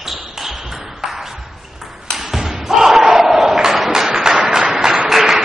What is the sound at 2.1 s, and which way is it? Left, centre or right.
Slam, centre.